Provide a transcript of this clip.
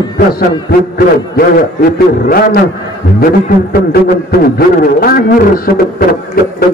Basan Putra Jaya itu Rama menjadikan tendangan penjuru lahir sementara.